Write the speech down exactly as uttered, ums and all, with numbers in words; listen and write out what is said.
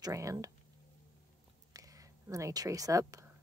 Strand. And then I trace up.